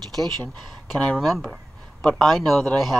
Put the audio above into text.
Education can I remember, but I know that I have.